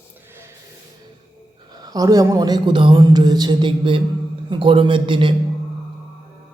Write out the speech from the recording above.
আরও এমন অনেক উদাহরণ রয়েছে, দেখবে গরমের দিনে।